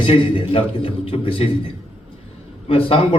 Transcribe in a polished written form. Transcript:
Message ಇದೆ, ಎಲ್ಲದಕ್ಕಿಂತ ಮುಂಚೆ ಮೆಸೇಜ್ ಇದೆ. ಆಮೇಲೆ ಸಾಂಗ್ಗಳು.